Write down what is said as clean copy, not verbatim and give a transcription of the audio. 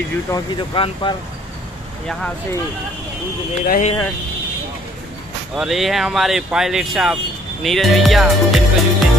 जूतों की दुकान पर यहाँ से शूज ले रहे हैं। और ये है हमारे पायलट साहब नीरज भैया, जिनको जूते।